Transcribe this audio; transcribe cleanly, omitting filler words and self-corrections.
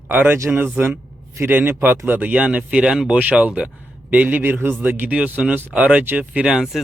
Aracınızın freni patladı. Yani fren boşaldı. Belli bir hızla gidiyorsunuz. Aracı frensiz.